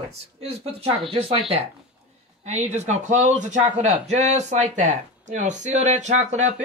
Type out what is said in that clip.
You just put the chocolate just like that. And you're just going to close the chocolate up just like that. You know, seal that chocolate up.